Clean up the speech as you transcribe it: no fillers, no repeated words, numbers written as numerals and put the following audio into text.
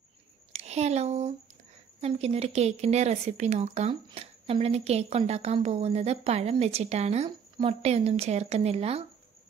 Hello, നമുക്കിന്നൊരു കേക്കിന്റെ recipe നോക്കാം. നമ്മളിന്ന് കേക്ക് ഉണ്ടാക്കാൻ പോകുന്നത് പഴം വെച്ചിട്ടാണ്. മുട്ടയൊന്നും ചേർക്കുന്നില്ല.